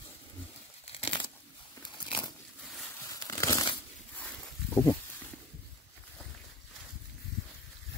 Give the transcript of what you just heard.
Guck mal.